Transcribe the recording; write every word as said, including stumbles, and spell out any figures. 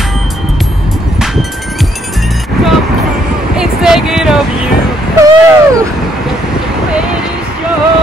Come through, it's taking over you. Woo!